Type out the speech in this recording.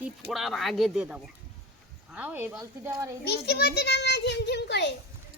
পড়ার আগে দিয়ে দেবো। আর এই বালতিটা আবার এই বৃষ্টি পড়ছে না আমরা ঝিমঝিম করে।